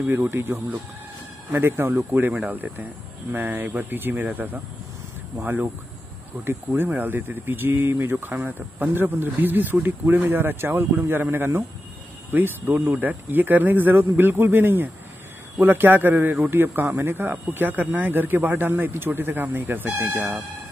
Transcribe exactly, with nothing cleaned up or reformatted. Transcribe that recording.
भी रोटी जो हम लोग, मैं देखता हूँ लोग कूड़े में डाल देते हैं। मैं एक बार पीजी में रहता था, वहाँ लोग रोटी कूड़े में डाल देते थे। पीजी में जो खाना था पंद्रह पंद्रह बीस बीस रोटी कूड़े में जा रहा है, चावल कूड़े में जा रहा है। मैंने कहा no please don't do that, ये करने की ज़रूरत बिल्कुल भी नहीं है। बोला क्या कर रहे रोटी अब कहाँ? मैंने कहा आपको क्या करना है, घर के बाहर डालना, इतनी छोटे से काम नहीं कर सकते क्या आप?